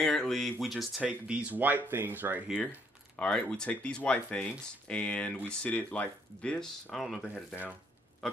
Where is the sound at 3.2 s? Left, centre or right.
Centre.